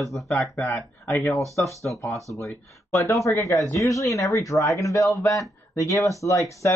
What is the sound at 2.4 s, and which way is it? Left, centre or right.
Speech, left.